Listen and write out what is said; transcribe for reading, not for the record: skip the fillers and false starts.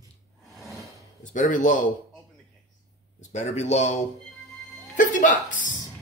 This better be low. Open the case. This better be low. 50 bucks.